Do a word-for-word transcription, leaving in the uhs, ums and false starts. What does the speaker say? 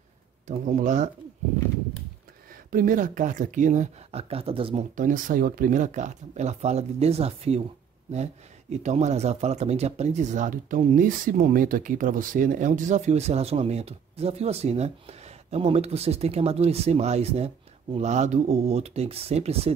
Então vamos lá. Primeira carta aqui, né? A carta das montanhas saiu a primeira carta. Ela fala de desafio, né? Então, Marazá fala também de aprendizado. Então, nesse momento aqui para você, né, é um desafio esse relacionamento. Desafio assim, né? É um momento que vocês têm que amadurecer mais, né? Um lado ou outro tem que sempre ceder.